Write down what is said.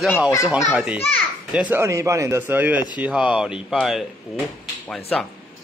大家好，我是黄凯迪，今天是2018年的12月7号，礼拜五晚上。